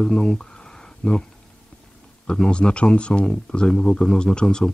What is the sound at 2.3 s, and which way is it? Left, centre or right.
Speech, centre.